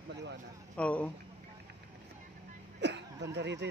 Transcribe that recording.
Maliwanag. Oo. Banda rito.